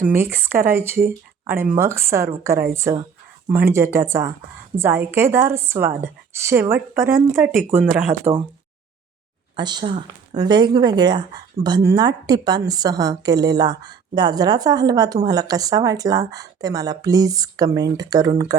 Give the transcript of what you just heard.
Mix करायची आणि मग सर्व करायचं, म्हणजे त्याचा जायकेदार स्वाद शेवटपर्यंत टिकून राहतो. अशा वेगवेगळ्या भन्नाट टिपांसह केलेला गाजराचा हलवा तुम्हाला कसा वाटला ते मला प्लीज कमेंट करून.